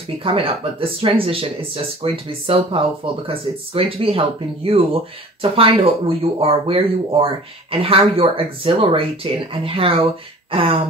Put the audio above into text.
Be coming up, but this transition is just going to be so powerful because it's going to be helping you to find out who you are, where you are, and how you're accelerating and how